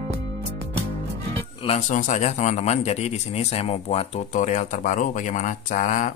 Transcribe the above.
Langsung saja teman-teman, jadi di sini saya mau buat tutorial terbaru bagaimana cara